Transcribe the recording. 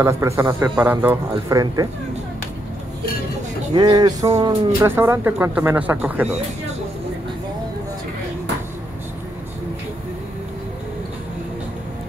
Las personas preparando al frente. Y es un restaurante cuanto menos acogedor.